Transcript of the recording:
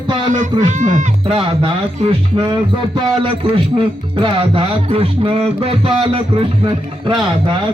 Gopal Krishna Radha Krishna Gopal Krishna Radha Krishna Gopal Krishna Radha.